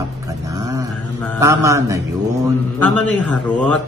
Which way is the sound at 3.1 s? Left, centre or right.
Centre.